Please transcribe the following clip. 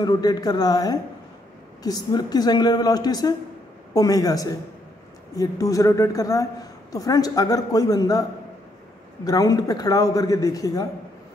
Rotate कर रहा है किस एंगुलर वेलोसिटी से, ओमेगा से। ये 2 से रोटेट कर रहा है। तो फ्रेंड्स अगर कोई बंदा ग्राउंड पे खड़ा होकर के देखेगा।